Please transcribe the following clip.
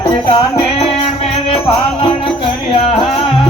પિતાને મેરે પાલન કર્યા.